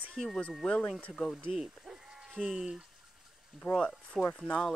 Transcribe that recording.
He was willing to go deep. He brought forth knowledge.